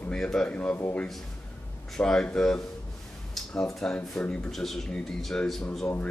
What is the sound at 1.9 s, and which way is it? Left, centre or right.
Speech, centre.